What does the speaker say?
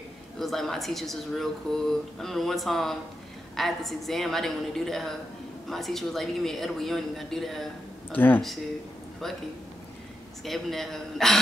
It was like my teachers was real cool. I remember one time I had this exam, I didn't want to do that. My teacher was like, if you give me an edible, you ain't even gotta do that. I was like, shit, fuck it. Just gave him that.